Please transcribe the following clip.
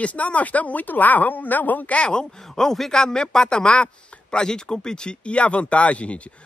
Isso, não, nós estamos muito lá, vamos ficar no mesmo patamar pra gente competir. E a vantagem, gente,